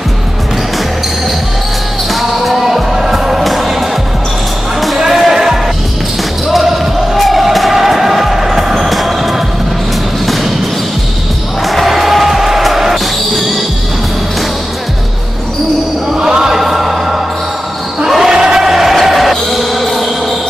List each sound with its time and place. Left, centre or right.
2.2 s music: centre
4.7 s music: centre
6.5 s basketball bounce: centre
11.6 s music: centre
16.2 s music: centre
18.0 s basketball bounce: centre